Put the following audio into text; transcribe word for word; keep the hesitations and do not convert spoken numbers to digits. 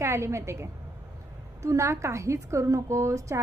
काय आली माहिती आहे काय? तू ना काहीच करू नकोस. चार.